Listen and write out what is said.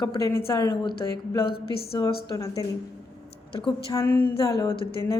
कपड्याने चाळलं होतं, एक blouse piece जो असतो ना त्याने, तर खूप छान झालं होतं ते.